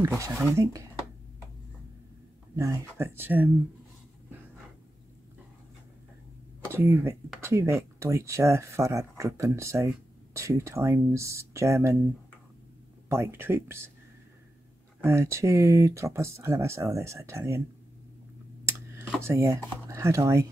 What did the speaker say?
English, I don't think. No, but two Deutsche Fahrradtruppen, so 2 times German bike troops. 2 Tropas Alabas, oh, that's Italian. So yeah, had I